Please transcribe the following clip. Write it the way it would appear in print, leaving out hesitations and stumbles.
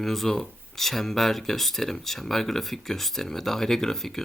O çember gösterimi, çember grafik gösterimi, daire grafik.